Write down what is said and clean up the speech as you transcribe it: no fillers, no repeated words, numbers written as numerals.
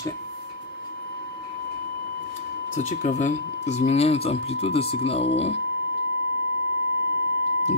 Co ciekawe, zmieniając amplitudę sygnału,